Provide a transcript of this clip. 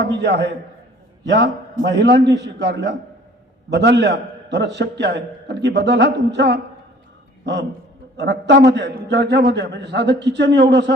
बाबी ज्या आहेत या महिलांनी स्वीकारल्या, बदलल्या तरच शक्य आहे. कारण की बदल हा तुमच्या रक्तामध्ये आहे, तुमच्या ह्याच्यामध्ये आहे. म्हणजे साधं किचन एवढंसं.